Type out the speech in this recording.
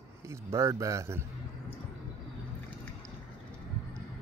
He's bird bathing.